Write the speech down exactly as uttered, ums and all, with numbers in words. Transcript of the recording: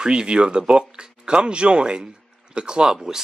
Preview of the book. Come join the club with.